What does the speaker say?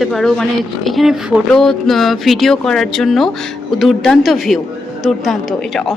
পারো, মানে এখানে ফটো ভিডিও করার জন্য দুর্দান্ত ভিউ, দুর্দান্ত এটা।